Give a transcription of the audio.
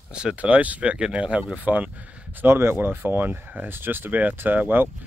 I said today's about getting out and having a bit of fun. It's not about what I find, it's just about, well,